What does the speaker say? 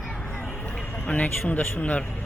অনেক সুন্দর সুন্দর।